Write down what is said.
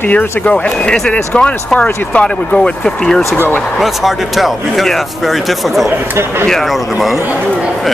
Years ago, is it has gone as far as you thought it would go at 50 years ago? Well, it's hard to tell because it's very difficult to go to the moon.